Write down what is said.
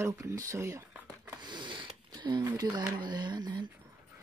Open, so yeah. So we do that over there, and then.